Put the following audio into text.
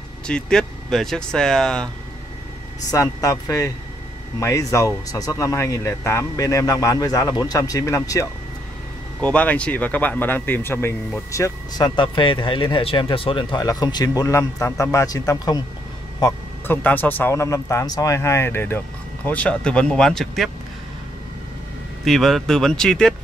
Chi tiết về chiếc xe Santa Fe máy dầu sản xuất năm 2008, bên em đang bán với giá là 495 triệu. Cô bác anh chị và các bạn mà đang tìm cho mình một chiếc Santa Fe thì hãy liên hệ cho em theo số điện thoại là 0945 883 980 hoặc 0866 558 622 để được hỗ trợ tư vấn mua bán trực tiếp, tư vấn chi tiết.